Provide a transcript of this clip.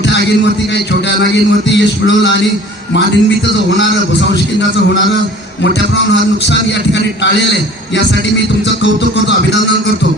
आगींवरती, काही छोट्या आगींवरती यश मिळवलं आणि महानिर्मितीचं होणारं, भूसावंशी केंद्राचं होणारं मोठ्या प्रमाणावर नुकसान या ठिकाणी टाळलेलं आहे. यासाठी मी तुमचं कौतुक करतो, अभिनंदन करतो.